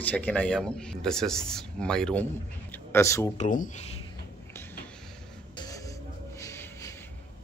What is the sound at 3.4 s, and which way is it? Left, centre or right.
Speech, left.